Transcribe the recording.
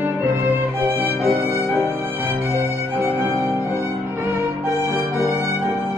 (no speech)